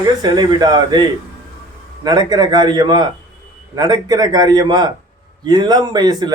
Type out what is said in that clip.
செலவிடாதே. நடக்கிற காரியமா? நடக்கிற காரியமா? இளம் வயசுல.